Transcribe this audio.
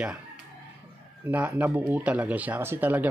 Na nabuo talaga siya kasi talagang.